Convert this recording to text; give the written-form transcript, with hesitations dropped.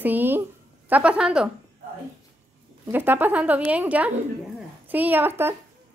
Sí, está pasando. ¿Le está pasando bien ya? Sí, ya va a estar.